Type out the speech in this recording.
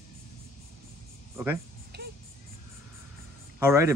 Okay? Okay. All right,